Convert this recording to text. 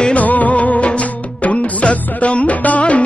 உன் சத்தம் தான்.